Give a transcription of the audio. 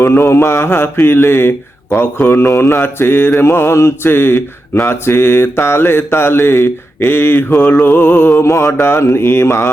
কোনো মাহফিলে, কখনো নাচের মঞ্চে, নাচে তালে তালে, এই হলো মডার্ন ইমাম।